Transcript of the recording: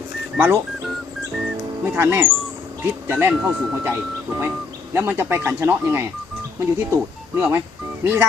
บาโล ไม่ทันแน่ พิษจะแล่นเข้าสู่หัวใจถูกไหมแล้วมันจะไปขันชะเนาะยังไง มันอยู่ที่ตูดเนื้อไหมมีทาง